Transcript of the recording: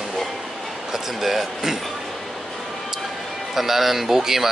것 같은데 일단 나는 목이.